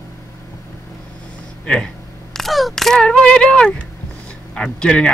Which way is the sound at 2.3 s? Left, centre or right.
Centre.